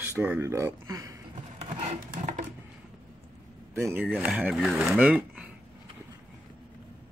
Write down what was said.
Start it up. Then you're going to have your remote.